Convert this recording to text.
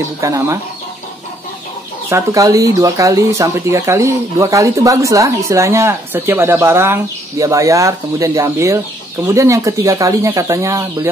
Buka nama. Satu kali, dua kali, sampai tiga kali. Dua kali itu bagus lah, istilahnya setiap ada barang dia bayar, kemudian diambil. Kemudian yang ketiga kalinya katanya beliau.